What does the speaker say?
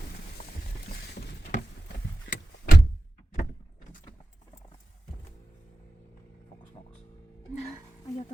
Фокус-мокус. А я.